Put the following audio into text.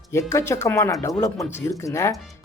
எக்கச்சக்கமான டெவலப்மெண்ட்ஸ் இருக்குங்க.